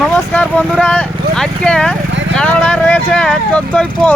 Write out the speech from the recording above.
নমস্কার বন্ধুরা, আজকে কাড়া রয়েছে 14ই পৌষ।